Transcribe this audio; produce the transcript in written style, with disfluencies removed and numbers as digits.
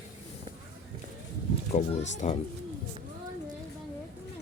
কবরস্থান।